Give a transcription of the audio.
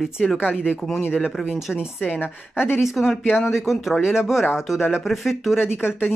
Polizie locali dei comuni della provincia nissena aderiscono al piano dei controlli elaborato dalla prefettura di Caltanissetta.